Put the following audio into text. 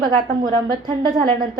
बघा आता मुरंबा थंड झाल्यानंतर.